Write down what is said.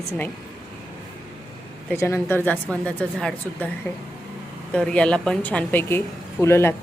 नाही. त्याच्यानंतर जास्वंदाचं झाडसुद्धा आहे, तर याला पण छानपैकी फुलं.